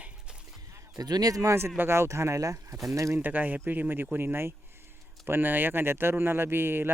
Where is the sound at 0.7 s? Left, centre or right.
Right.